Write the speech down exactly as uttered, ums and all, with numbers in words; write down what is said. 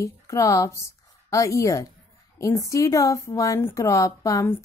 Crops a year instead of one crop. Pump.